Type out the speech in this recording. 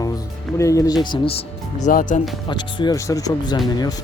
Havuzu. Buraya gelecekseniz zaten açık su yarışları çok düzenleniyor.